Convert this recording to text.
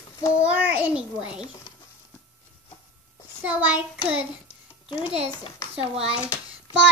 Four anyway. So I could do this. So I bought.